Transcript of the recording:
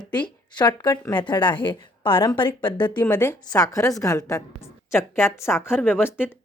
ती shortcut method आहे. पारंपरिक पद्धतीमध्ये साखरच घालतात. चक्क्यात साखर व्यवस्थित.